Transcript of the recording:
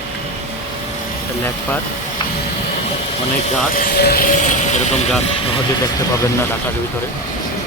Lake park, অনেক গাছ, এরকম গাছ সহজে দেখতে পাবেন না ঢাকার ভিতরে।